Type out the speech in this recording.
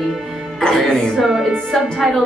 Tranny. So it's subtitled.